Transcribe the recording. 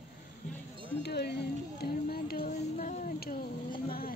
Dolma Dolma Dolma.